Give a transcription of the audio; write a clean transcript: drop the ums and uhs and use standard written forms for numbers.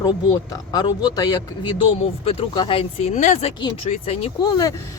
Робота. А робота, як відомо, в Петрук агенції не закінчується ніколи.